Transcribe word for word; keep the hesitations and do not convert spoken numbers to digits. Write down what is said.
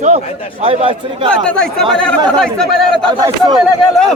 I বাইশশো টাকা।